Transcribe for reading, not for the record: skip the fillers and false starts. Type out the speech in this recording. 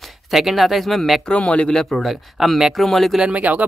Second आता है इसमें मैक्रोमोलिकुलर प्रोडक्ट। अब मैक्रोमोलिकुलर में क्या होगा?